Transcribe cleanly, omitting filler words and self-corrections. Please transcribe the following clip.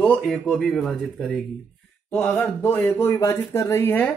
2a को भी विभाजित करेगी। तो अगर 2a को विभाजित कर रही है।